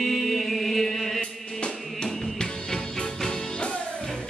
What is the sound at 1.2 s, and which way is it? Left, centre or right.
Music, left.